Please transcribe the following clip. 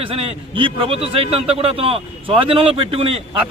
ఈ ప్రభుత్వ సైట్ అంతా కూడా అతను స్వాధీనంలో పెట్టుకుని.